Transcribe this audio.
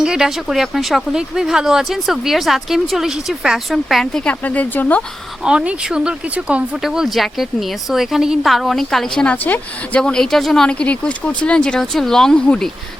আশা করি আপনারা সকলেই খুবই ভালো আছেন। সো ভিউয়ার্স, আজকে আমি চলে এসেছি ফ্যাশন প্যান্ট থেকে আপনাদের জন্য অনেক সুন্দর কিছু কমফোর্টেবল জ্যাকেট নিয়ে। সো এখানে কিন্তু আরও অনেক কালেকশন আছে, যেমন এইটার জন্য অনেকে রিকোয়েস্ট করছিলেন, যেটা হচ্ছে লং হুডি।